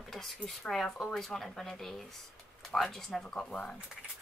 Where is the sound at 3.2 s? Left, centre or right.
Centre.